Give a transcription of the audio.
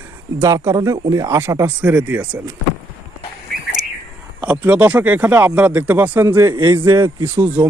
যার কারণে উনি আশাটা ছেড়ে দিয়েছেন। প্রিয় দর্শক, এখানে আপনারা দেখতে পাচ্ছেন যে এই যে কিছু জমি।